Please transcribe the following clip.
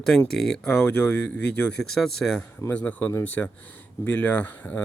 Коротенький аудіо-відеофіксація. Ми знаходимося біля